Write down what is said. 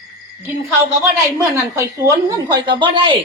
กินข้าวก็บ่ได้เมื่อนั้นข่อยสวนเงินข่อยก็บ่ได้